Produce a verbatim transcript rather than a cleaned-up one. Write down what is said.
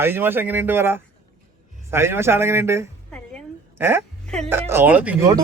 സൈജു മാഷ് എങ്ങനെയുണ്ട് പറ. സൈജു മാഷ് ആളെങ്ങനെയുണ്ട്? ഏ, ഓളെ ഇങ്ങോട്ട്.